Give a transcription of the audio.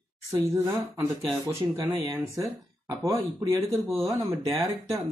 So இதுதான் அந்த கொஷினுக்கான answer. அப்போது இப்படி எடுக்கிறது போதும் நம்ம டேரெக்டாக.